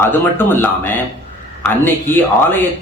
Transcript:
அது மட்டும் இல்லாம அன்னைக்கு ஆலய